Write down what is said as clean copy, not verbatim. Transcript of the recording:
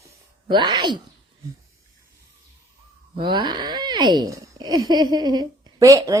ว้าย ว้าย เป๊ะเลย